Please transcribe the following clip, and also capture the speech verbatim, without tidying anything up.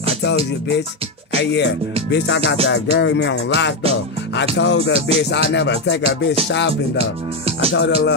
I told you, bitch. Hey, yeah, bitch, I got that game on lock, though. I told the bitch I never take a bitch shopping, though. I told the little